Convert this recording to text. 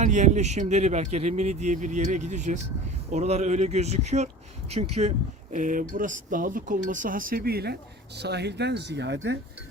Yerleşimleri belki Rimini diye bir yere gideceğiz. Oralar öyle gözüküyor. Çünkü burası dağlık olması hasebiyle sahilden ziyade